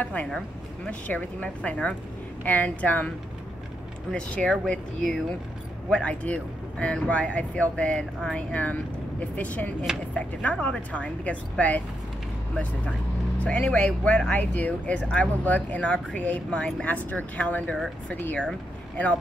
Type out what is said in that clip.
Planner. I'm going to share with you my planner, and I'm going to share with you what I do and why I feel that I am efficient and effective. Not all the time, but most of the time. So anyway, what I do is I will look and I'll create my master calendar for the year, and I'll